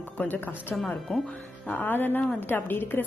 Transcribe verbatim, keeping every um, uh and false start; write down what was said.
கொஞ்சம் கஷ்டமாக இருக்கும். அதெல்லாம் வந்துட்டு அப்படி இருக்கிற.